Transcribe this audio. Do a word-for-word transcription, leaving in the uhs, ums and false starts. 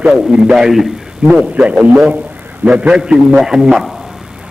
เจ้าอื่นใดนอกจากอัลลอฮ์และแท้จริงมุฮัมมัด